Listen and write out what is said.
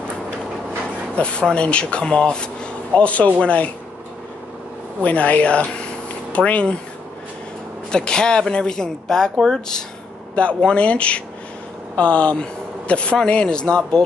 The front end should come off. Also, when I bring the cab and everything backwards, that 1 inch, the front end is not bolted.